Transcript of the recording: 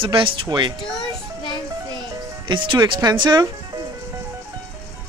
The best toy. Too expensive. It's too expensive?